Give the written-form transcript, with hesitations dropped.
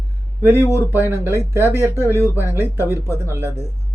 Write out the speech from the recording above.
வெளியூர் பயணங்களை, தேவையற்ற வெளியூர் பயணங்களை தவிர்ப்பது நல்லது.